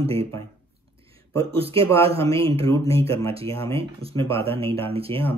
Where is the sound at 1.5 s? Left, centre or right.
Centre.